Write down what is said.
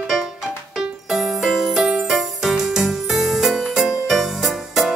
(no speech)